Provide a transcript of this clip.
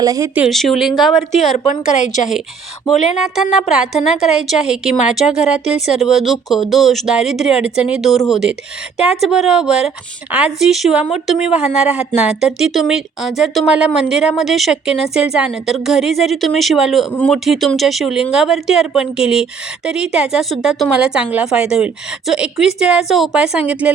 हे तीळ शिवलिंगावरती अर्पण करायचे आहे. भोलेनाथांना प्रार्थना करायची आहे की माझ्या घरातील सर्व दुःख, दोष, दारिद्र्य, अडचणी दूर होऊ देत. त्याचबरोबर आज जी शिवामूठ तुम्ही वाहणार आहात ना, तर ती तुम्ही जर तुम्हाला मंदिरामध्ये शक्य नसेल जाणं, तर घरी जरी तुम्ही शिवामूठ ही तुमच्या शिवलिंगावरती अर्पण केली तरी त्याचासुद्धा तुम्हाला चांगला फायदा होईल. जो 21 तिळाचा उपाय सांगितलेला.